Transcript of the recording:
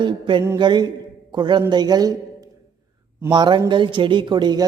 பெண்கள், குழந்தைகள், மரங்கள், செடி கொடிகள்.